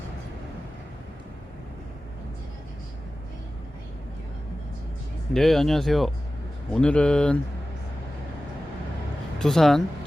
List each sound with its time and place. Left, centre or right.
5.3 s speech: centre
9.4 s speech: centre